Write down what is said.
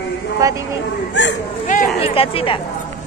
Pati vi. Ikatsi ta.